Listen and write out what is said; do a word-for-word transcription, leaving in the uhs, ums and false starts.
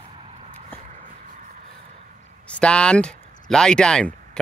Stand. Lay down.